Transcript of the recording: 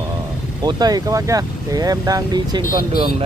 Hồ Tây các bác nhá. Thì em đang đi trên con đường.